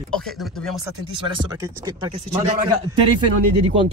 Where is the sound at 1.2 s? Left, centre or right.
Centre.